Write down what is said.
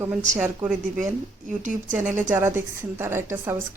Comment, share করে দিবেন। YouTube চ্যানেলে যারা দেখছেন তারা একটা সাবস্ক্রাইব।